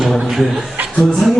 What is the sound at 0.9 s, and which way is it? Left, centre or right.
Speech, centre.